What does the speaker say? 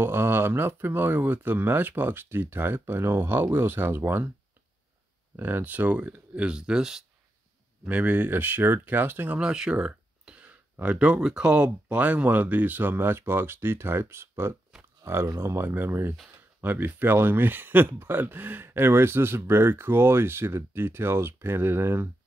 I'm not familiar with the Matchbox DType. I know Hot Wheels has one. And so is this maybe a shared casting? I'm not sure. I don't recall buying one of these Matchbox DTypes, but I don't know. My memory might be failing me. But anyways, this is very cool. You see the details painted in.